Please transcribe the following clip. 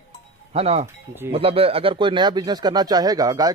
है ना? जी। मतलब अगर कोई नया बिजनेस करना चाहेगा गाय।